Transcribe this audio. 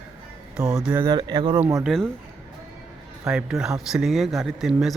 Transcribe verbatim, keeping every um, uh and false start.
তো দুই হাজার এগারো মডেল, ফাইভ ডোর হাফ সিলিংয়ে গাড়িতে মেজর।